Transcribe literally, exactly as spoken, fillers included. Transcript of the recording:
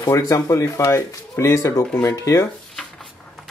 For example, if I place a document here,